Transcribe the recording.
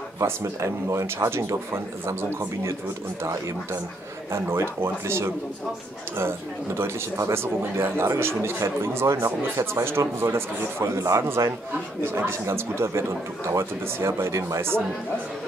Was mit einem neuen Charging Dock von Samsung kombiniert wird und da eben dann erneut eine deutliche Verbesserung in der Ladegeschwindigkeit bringen soll. Nach ungefähr 2 Stunden soll das Gerät voll geladen sein. Ist eigentlich ein ganz guter Wert und dauerte bisher bei den meisten